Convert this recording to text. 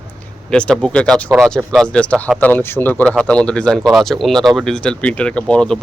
ড্রেসটা বুকে কাজ করা আছে, প্লাস ড্রেসটা হাতার অনেক সুন্দর করে হাতার মধ্যে ডিজাইন করা আছে। ওড়নাটা হবে ডিজিটাল প্রিন্টের একটা বড়।